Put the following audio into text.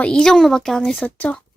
이 정도밖에 안 했었죠.